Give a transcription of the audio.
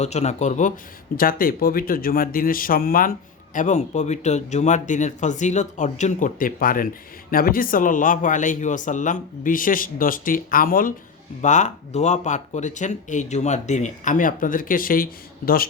আলোচনা করব, যাতে পবিত্র জুমার দিনের সম্মান এবং পবিত্র জুমার দিনের ফজিলত অর্জন করতে পারেন। নবীজি সাল্লাল্লাহু আলাইহি ওয়াসাল্লাম বিশেষ 10টি আমল বা দোয়া পাঠ করেছেন এই জুমার দিনে। আমি আপনাদেরকে সেই 10